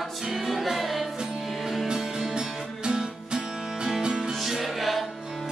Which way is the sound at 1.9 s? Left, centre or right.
Centre.